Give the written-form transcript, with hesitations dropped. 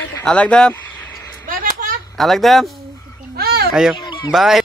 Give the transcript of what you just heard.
Alagdém. Alagdém. Ayo, bye.